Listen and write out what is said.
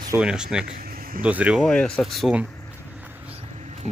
Соняшник дозріває, саксон.